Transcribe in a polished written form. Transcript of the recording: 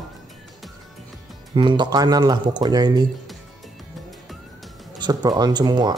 Mentok kanan lah pokoknya ini. Serba on semua.